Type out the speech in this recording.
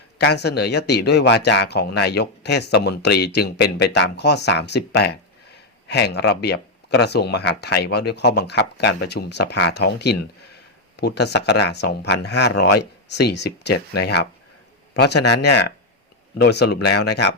การเสนอยติด้วยวาจาของนายกเทศมนตรีจึงเป็นไปตามข้อ 38 แห่งระเบียบกระทรวงมหาดไทยว่าด้วยข้อบังคับการประชุมสภาท้องถิ่น พุทธศักราช 2547 นะครับ เพราะฉะนั้นเนี่ย โดยสรุปแล้วนะครับ